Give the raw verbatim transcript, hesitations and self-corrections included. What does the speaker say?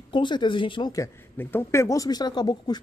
Com certeza a gente não quer, né? Então pegou o substrato com a boca, cuspiu.